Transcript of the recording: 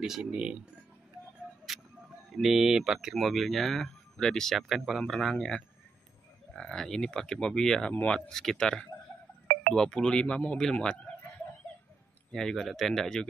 Di sini. Ini parkir mobilnya udah disiapkan kolam renangnya. Nah, ini parkir mobil ya muat sekitar 25 mobil muat. Ya juga ada tenda juga.